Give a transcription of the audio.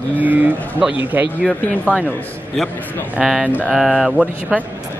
Not UK, European finals. Yep. And what did you play?